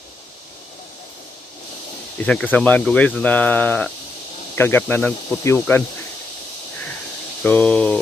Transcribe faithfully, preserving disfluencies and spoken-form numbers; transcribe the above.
Isang kasamahan ko guys na kagat na ng putyukan. So.